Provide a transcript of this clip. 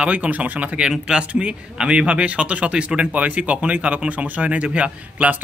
কারোই কোনো সমস্যা না থাকে। এবং ট্রাস্ট মি, আমি এইভাবে শত শত স্টুডেন্ট পড়াইছি, কখনোই কারো কোনো সমস্যা হয় নাই যে ভাইয়া ক্লাসটা।